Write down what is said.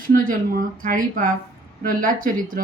कृष्णजन्म, थाळीपाक, प्रल्हाद चरित्र.